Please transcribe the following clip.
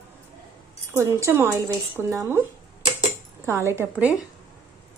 కొంచెం ఆయిల్ వేసుకుందాము కాలేటప్పుడే.